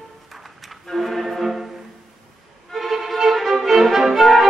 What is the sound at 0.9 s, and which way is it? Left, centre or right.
Music, centre.